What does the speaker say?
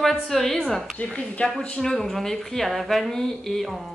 Tomate cerise, j'ai pris du cappuccino, donc j'en ai pris à la vanille et en